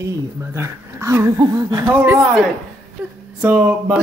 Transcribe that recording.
Mother. Oh. All right. So my